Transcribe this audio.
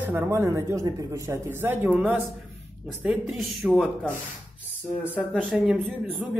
Нормальный, надежный переключатель. Сзади у нас стоит трещотка с соотношением зубьев.